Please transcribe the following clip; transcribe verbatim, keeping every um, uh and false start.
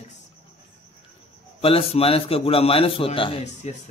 Plus minus का गुणा minus होता है।